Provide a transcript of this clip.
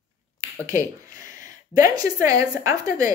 Okay. Then she says, after the